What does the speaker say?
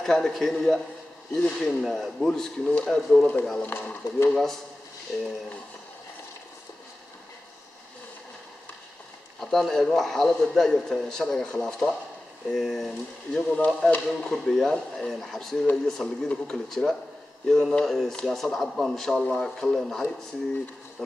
Kaana keenaya ciidankeena booliskiina aad bay ula dagaalamaan dadyoogaas. Haddaan eegno xaaladda da'yarta sharciga khilaafta, iyaguna aad bay u kordhayaan xabsiyada iyo saldhigyada ku kala jira. Iyadana siyaasad cad baan insha Allah ka leenahay sidii.